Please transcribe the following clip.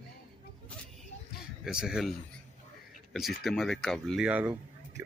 Ese es el sistema de cableado.